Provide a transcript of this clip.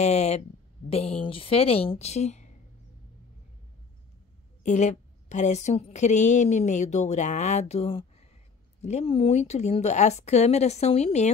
É bem diferente. Ele parece um creme meio dourado. Ele é muito lindo. As câmeras são imensas.